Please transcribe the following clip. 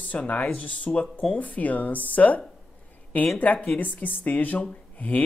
Profissionais de sua confiança entre aqueles que estejam.